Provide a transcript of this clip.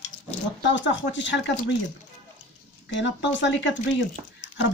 والطاوسه اخوتي شحال كتبيض، كاينه الطاوسه اللي كتبيض.